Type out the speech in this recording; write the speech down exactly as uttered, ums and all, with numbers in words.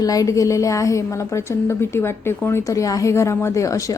Light गेलेले आहे, मला प्रचंड भीती वाटते, कोणीतरी आहे घरामध्ये असे.